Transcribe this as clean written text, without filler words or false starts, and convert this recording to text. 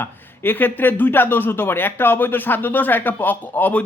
এক্ষেত্রে দুইটা দোষ হতে পারে, একটা অবৈধ সাধ্য দোষ আর একটা অবৈধ।